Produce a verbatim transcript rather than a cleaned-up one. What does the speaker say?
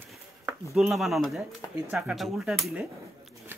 দোলনা বানানো যায়। এই চাকাটা উল্টা দিলে।